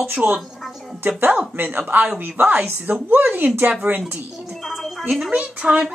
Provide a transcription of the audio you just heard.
Cultural development of Isle Revice is a worthy endeavor indeed. In the meantime,